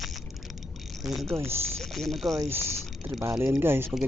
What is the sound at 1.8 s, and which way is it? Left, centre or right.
Mechanisms, centre.